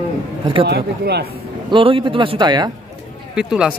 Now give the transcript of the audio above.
Harga berapa? Loro iki 17 juta ya. 17.